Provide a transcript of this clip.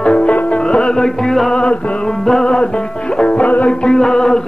أنا كلاغ ونالي أنا كلاغ.